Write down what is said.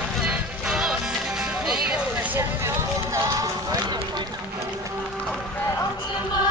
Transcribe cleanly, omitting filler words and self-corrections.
Ty jesteś jak wiosna. Te oczy.